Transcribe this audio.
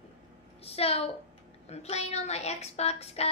So, I'm playing on my Xbox, guys.